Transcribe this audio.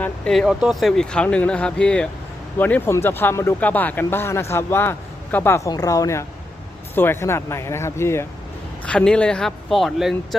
A Auto Sale อีกครั้งหนึ่งนะครับพี่ วันนี้ผมจะพามาดูกระบะกันบ้างนะครับ ว่ากระบะของเราเนี่ย สวยขนาดไหนนะครับพี่ คันนี้เลยครับ Ford Ranger.